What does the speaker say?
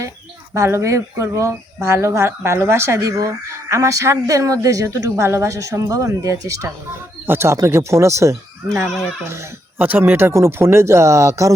ভালো বিহেভ করব, ভালোবাসা দিব, আমার সাধ্যের মধ্যে যতটুকু ভালোবাসা সম্ভব আমি দেওয়ার চেষ্টা করব। আচ্ছা, আপনাকে ফোন আছে? না ভাইয়া, ফোন নাই। আচ্ছা, মেয়েটার কোনো ফোনে কারো।